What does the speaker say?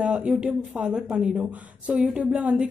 YouTube forward பண்ணிவிடும். So யூடியூப்பில் வந்து.